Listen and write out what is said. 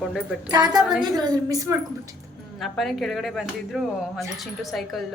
But ತಾತ ಬಂದಿದ್ರು, ಅದ್ರ ಮಿಸ್ ಮಾಡ್ಕೊಂಡ್ಬಿಟ್ಟಿದ್ದು. ಅಪ್ಪನೇ ಕೆಳಗಡೆ ಬಂದಿದ್ರು. ಅಂದರೆ ಚಿಂಟು ಸೈಕಲ್.